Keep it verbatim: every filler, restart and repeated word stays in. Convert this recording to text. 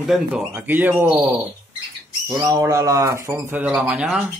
Contento. Aquí llevo, son ahora las once de la mañana.